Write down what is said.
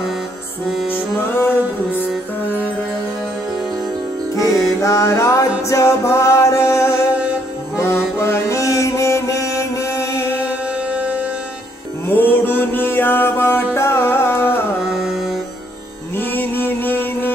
सूक्ष्म दुस्तर. केला राज्यभार मापनी नी नी मोडून या वाटा नी नी नी.